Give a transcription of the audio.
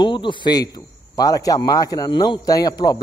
Tudo feito para que a máquina não tenha problema.